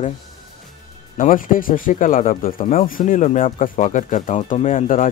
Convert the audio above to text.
नमस्ते, सत श्री अकाल, आदाब दोस्तों, मैं हूं सुनील और मैं आपका स्वागत करता हूं। तो मैं अंदर आ